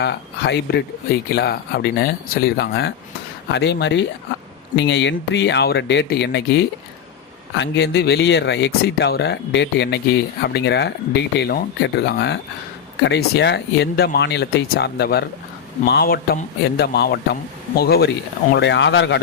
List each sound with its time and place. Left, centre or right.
0.0 s speech: left